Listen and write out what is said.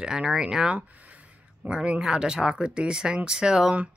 in right now, learning how to talk with these things. So